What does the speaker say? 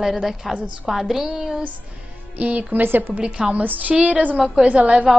Galera da Casa dos Quadrinhos e comecei a publicar umas tiras, uma coisa leva a